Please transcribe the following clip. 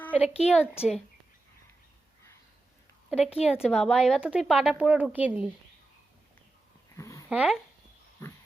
এটা কি হচ্ছে? এটা কি হচ্ছে বাবা? এবার তো তুই পাটা পুরো ঢুকিয়ে দিলি। হ্যাঁ।